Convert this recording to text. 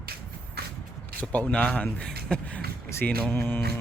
So paunahan. Sinong